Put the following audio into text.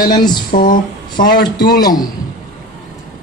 Silence for far too long.